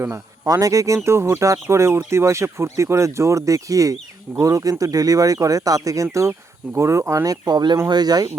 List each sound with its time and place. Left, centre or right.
0.4 s speech: right